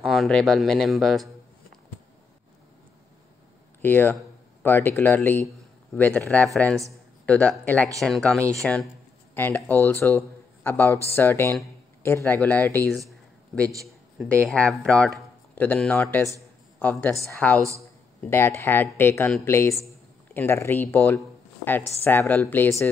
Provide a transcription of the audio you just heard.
Honorable Members here, particularly with reference to the Election Commission and also about certain irregularities which they have brought to the notice of this House that had taken place in the repoll at several places.